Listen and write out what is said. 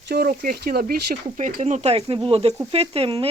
Цього року я хотіла більше купити, ну так як не було де купити, ми.